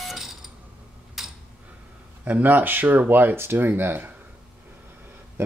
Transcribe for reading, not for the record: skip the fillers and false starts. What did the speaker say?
I'm not sure why it's doing that. That